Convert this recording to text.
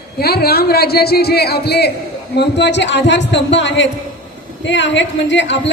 ह्या रामराज्याचे जे आपले महत्त्वाचे आधारस्तंभ आहेत, ते आहेत म्हणजे आपला.